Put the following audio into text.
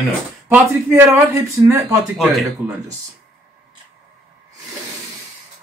Öyle. Patrick Vieira var. Hepsini Patrick Vieira ile kullanacağız.